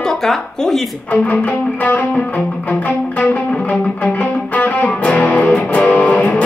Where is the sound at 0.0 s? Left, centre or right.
Centre.